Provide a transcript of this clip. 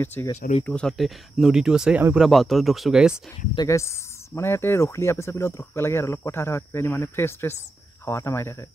গাইছ। আৰু এইটো ওচৰতে নদীটো আছে, আমি পূৰা বাঁহতলত ৰখছোঁ গাইছ। এতিয়া গাইছ মানে ইয়াতে ৰখলি আপি চাপিলত ৰখিব লাগে আৰু অলপ কথা পাতি মানে ফ্ৰেছ ফ্ৰেছ হাৱা এটা মাৰি থাকে।